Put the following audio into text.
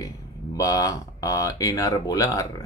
Va a enarbolar.